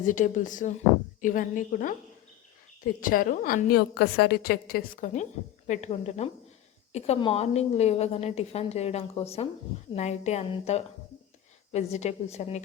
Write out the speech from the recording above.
Vegetables ఇవన్నీ కూడా తెచ్చారు. అన్నీ ఒక్కసారి చెక్ చేసుకొని పెట్టుకుంటున్నాం. ఇక మార్నింగ్ లేవగానే టిఫిన్ చేయడం కోసం నైటే అంతా వెజిటేబుల్స్ అన్నీ.